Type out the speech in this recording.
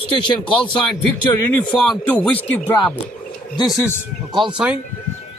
Station call sign Victor Uniform 2 Whiskey Bravo. This is call sign.